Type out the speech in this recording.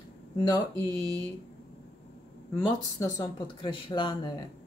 No i mocno są podkreślane.